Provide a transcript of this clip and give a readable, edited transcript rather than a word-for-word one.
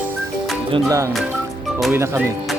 Yun lang. Pauwi na kami.